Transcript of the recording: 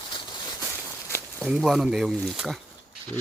공부하는 내용이니까.